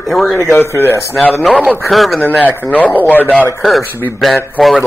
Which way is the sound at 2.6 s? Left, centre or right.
Left.